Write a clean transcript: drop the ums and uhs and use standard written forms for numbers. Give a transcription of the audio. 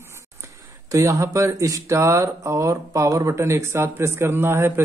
तो यहाँ पर स्टार और पावर बटन एक साथ प्रेस करना है।